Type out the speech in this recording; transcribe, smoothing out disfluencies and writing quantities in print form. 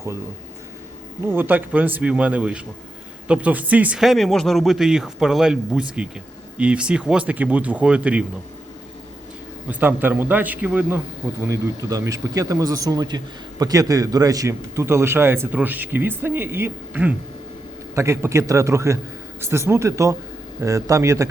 Виходило. Ну, отак, в принципі, в мене вийшло. Тобто в цій схемі можна робити їх в паралель будь-скільки. І всі хвостики будуть виходити рівно. Ось там термодатчики видно, от вони йдуть туди між пакетами засунуті. Пакети, до речі, тут лишається трошечки відстані, і так як пакет треба трохи стиснути, то там є така.